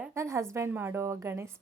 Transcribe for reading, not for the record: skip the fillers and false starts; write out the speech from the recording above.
ನನ್ನ ಹಸ್ಬೆಂಡ್ ಮಾಡೋ ಒಗ್ಗರಣೆ.